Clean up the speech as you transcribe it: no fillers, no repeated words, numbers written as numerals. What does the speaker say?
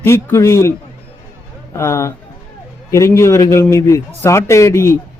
தீக்குழியில் இறங்கியவர்கள் மீது சாட்டையடி.